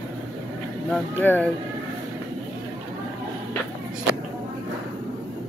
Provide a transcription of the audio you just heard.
Not bad.